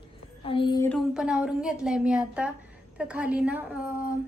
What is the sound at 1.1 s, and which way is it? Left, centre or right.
A woman's voice, centre.